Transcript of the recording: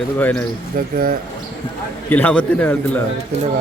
ഏത് കോയിനായി? ഇതൊക്കെ ഖിലാഫത്തിന്റെ കാലത്തുള്ള. ഖിലാഫത്തിന്റെ.